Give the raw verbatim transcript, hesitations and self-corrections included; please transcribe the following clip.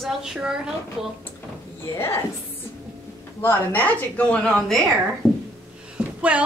Sure are helpful. Yes. A lot of magic going on there. Well,